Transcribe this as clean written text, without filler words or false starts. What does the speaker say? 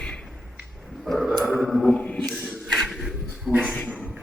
Para darle un poco.